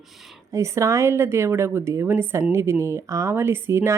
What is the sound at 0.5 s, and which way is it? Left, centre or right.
Speech, right.